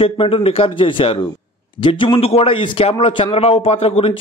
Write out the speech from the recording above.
స్టేట్మెంట్ను రికార్డు చేశారు. జడ్జి ముందు కూడా ఈ స్కామ్లో చంద్రబాబు పాత్ర గురించి